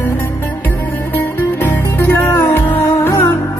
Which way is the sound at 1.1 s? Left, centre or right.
Left.